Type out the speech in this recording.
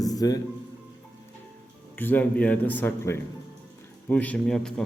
Güzel bir yerde saklayın. Bu işlemi yaptıktan